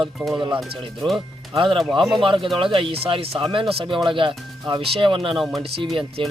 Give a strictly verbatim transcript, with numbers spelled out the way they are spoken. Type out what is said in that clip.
ತಗೊಳ್ಳೋದಿಲ್ಲ ಅಂತ ಹೇಳಿದ್ರು. ಆದ್ರೆ ವಾಮ ಮಾರ್ಗದೊಳಗೆ ಈ ಸಾರಿ ಸಾಮಾನ್ಯ ಸಭೆ ಒಳಗೆ ಆ ವಿಷಯವನ್ನು ನಾವು ಮಂಡಿಸೀವಿ ಅಂತೇಳಿ.